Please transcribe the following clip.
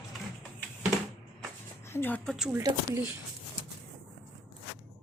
ঝটপট চুলটা খুলি।